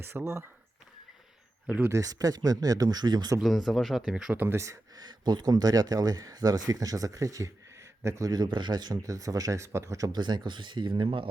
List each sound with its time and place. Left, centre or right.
0.0 s speech: right
1.9 s speech: right
3.4 s speech: centre
4.4 s speech: right
4.9 s speech: right
8.3 s speech: right
9.0 s speech: right
10.1 s speech: right